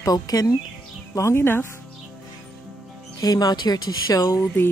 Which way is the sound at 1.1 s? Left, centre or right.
Left.